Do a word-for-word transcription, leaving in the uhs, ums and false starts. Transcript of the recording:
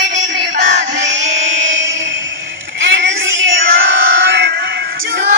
Republic and to secure to